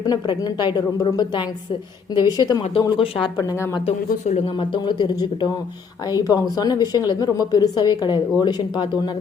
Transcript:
நான் ப்ரெக்னென்ட் ஆகிட்டேன், ரொம்ப ரொம்ப thanks. இந்த விஷயத்தை மற்றவங்களுக்கும் ஷேர் பண்ணுங்கள், மற்றவங்களுக்கும் சொல்லுங்கள், மற்றவங்களும் தெரிஞ்சுக்கிட்டோம். இப்போ அவங்க சொன்ன விஷயங்கள் எதுவுமே ரொம்ப பெருசாகவே கிடையாது. ஓவலேஷன் பார்த்து ஒன்றா.